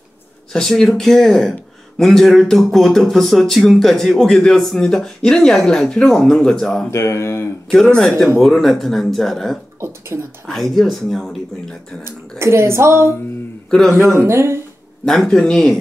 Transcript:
사실 이렇게 문제를 덮고 덮어서 지금까지 오게 되었습니다. 이런 이야기를 할 필요가 없는 거죠. 네. 결혼할 때 뭐로 나타나는지 알아요? 어떻게 나타나? 아이디얼 성향으로 이분이 나타나는 거예요. 그래서 그러면 이혼을 남편이.